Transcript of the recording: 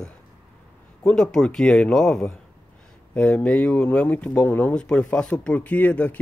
Quando a porquia é nova, não é muito bom não. Vamos supor, eu faço a porquia daqui.